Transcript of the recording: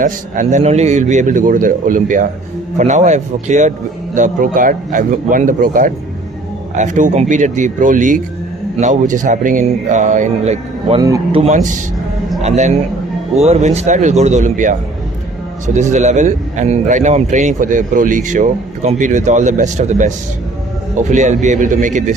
And then only you'll be able to go to the Olympia. For now, I've cleared the pro card. I've won the pro card. I have to compete at the pro league now, which is happening in like 1-2 months, and then whoever wins that will go to the Olympia. So this is the level, and right now I'm training for the pro league show to compete with all the best of the best. Hopefully, I'll be able to make it this.